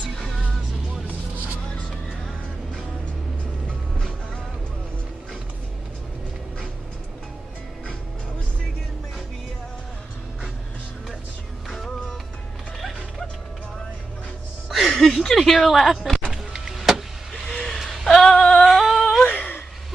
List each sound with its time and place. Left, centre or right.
11.7 s music: centre
14.7 s music: centre
15.1 s speech: centre
16.3 s power windows: centre
16.7 s vehicle: centre
17.3 s vehicle: left
18.0 s female singing: centre
19.2 s a sound: left